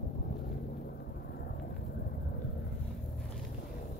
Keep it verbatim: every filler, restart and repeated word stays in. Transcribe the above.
(no speech)